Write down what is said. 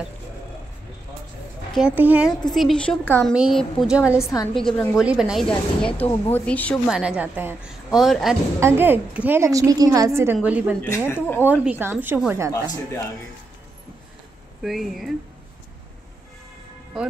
कहते हैं किसी भी शुभ काम में पूजा वाले स्थान पे जब रंगोली बनाई जाती है तो वो बहुत ही शुभ माना जाता है, और अगर गृह लक्ष्मी के हाथ से रंगोली बनती है तो वो और भी काम शुभ हो जाता है। सही है। और।